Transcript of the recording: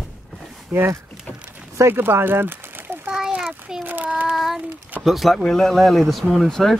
Yeah. Say goodbye then. Goodbye, everyone. Looks like we're a little early this morning, Soph.